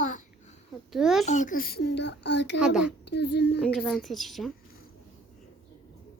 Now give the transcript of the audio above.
Dur. Arkasında arkaya Hadi. bak gözünün. Önce ben seçeceğim.